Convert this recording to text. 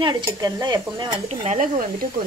சிக்கனில் எப்போவுமே வந்துட்டு மிளகு வந்துட்டு